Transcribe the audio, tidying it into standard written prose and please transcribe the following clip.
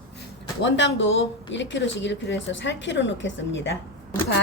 원당도 1kg씩 1kg 해서 4kg 넣겠습니다.